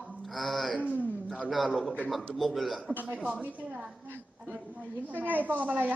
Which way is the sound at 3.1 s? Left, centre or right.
Right.